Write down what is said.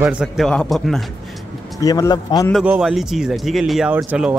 भर सकते हो आप अपना। ये मतलब on the go वाली चीज़ है, ठीक है, लिया और चलो।